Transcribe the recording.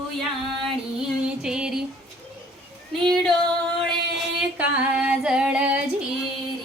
याणी cherry निडोळे काजळ झिरी.